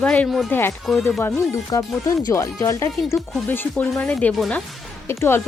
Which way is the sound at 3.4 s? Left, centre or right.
Left.